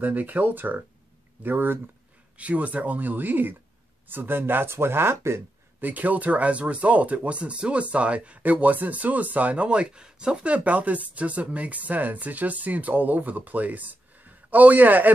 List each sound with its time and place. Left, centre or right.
0.0 s speech: right
2.3 s speech: right
5.1 s speech: right
5.8 s speech: right